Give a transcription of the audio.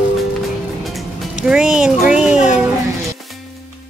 Green, green.